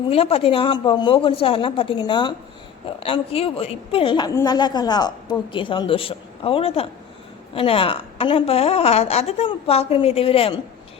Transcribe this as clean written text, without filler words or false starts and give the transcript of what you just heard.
இவங்கெல்லாம் பார்த்தீங்கன்னா இப்போ மோகன் சார்லாம் பார்த்தீங்கன்னா நமக்கு இப்போ நல்லா நல்லா இருக்காங்களா, ஓகே சந்தோஷம், அவ்வளோதான். ஆனால் இப்போ அதை தான் பார்க்கணுமே தவிர.